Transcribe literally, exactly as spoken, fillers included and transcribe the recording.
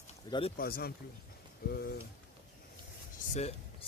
Regardez par exemple, euh, c'est